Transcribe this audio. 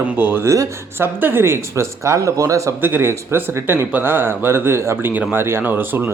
வரும்போது சப்தகிரி எக்ஸ்பிரஸ், காலைல போகிற சப்தகிரி எக்ஸ்பிரஸ் ரிட்டன் இப்போ தான் வருது அப்படிங்கிற மாதிரியான ஒரு சூழ்நிலை.